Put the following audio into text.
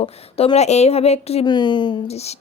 তোমরা এইভাবে একটু।